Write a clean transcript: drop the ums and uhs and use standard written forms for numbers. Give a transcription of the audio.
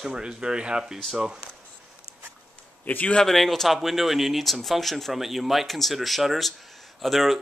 Customer is very happy. So if you have an Angletop window and you need some function from it, you might consider shutters. They're